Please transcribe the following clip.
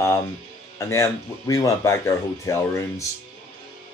And then we went back to our hotel rooms.